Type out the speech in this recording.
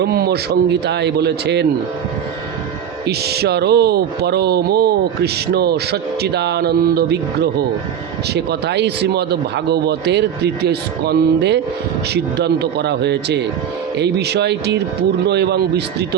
ব্রহ্মসংহিতায় বলেছেন, ঈশ্বর পরম কৃষ্ণ সচ্চিদানন্দ বিগ্রহ। সে কথাই শ্রীমদ্ ভাগবতের তৃতীয় স্কন্ধে সিদ্ধান্ত করা হয়েছে। এই বিষয়টির পূর্ণ এবং বিস্তৃত।